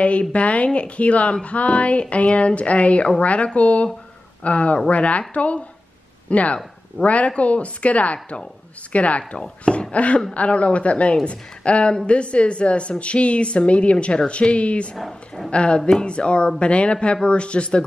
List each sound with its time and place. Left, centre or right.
0.0 s speech: left
9.4 s speech: left
9.9 s speech: left
15.0 s a woman's voice: centre
15.5 s speech: left
15.8 s speech: centre
16.1 s speech: left